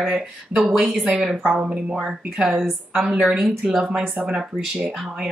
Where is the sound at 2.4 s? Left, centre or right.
Centre.